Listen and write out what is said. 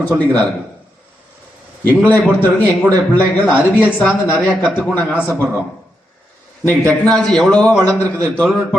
சொல்லுகிறார்கள். எங்களை பொறுத்தவரைக்கும் எங்களுடைய பிள்ளைகள் அறிவியல் சார்ந்து நிறைய கற்றுக்கணும் நாங்கள் ஆசைப்படுறோம். இன்னைக்கு டெக்னாலஜி எவ்வளவோ வளர்ந்துருக்குது, தொழில்நுட்ப.